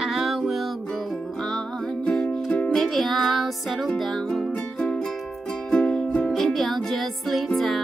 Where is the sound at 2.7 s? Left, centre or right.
Centre.